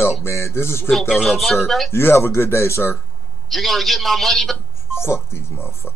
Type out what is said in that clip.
Help, man. This is Crypto Help, sir. You have a good day, sir. You're gonna get my money back? Fuck these motherfuckers.